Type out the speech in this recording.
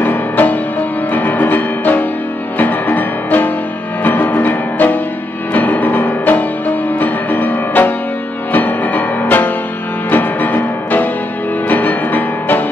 (no speech)